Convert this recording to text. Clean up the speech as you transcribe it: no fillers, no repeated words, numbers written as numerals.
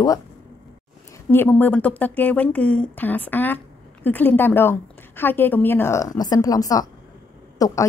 ក់ងាកមកមើលបន្ទប់ទឹកគេវិញគឺថាស្អាតគឺ clean តែម្ដងហើយគេក៏មានម៉ាស៊ីនផ្លុំសក់ទុកឲ្យ។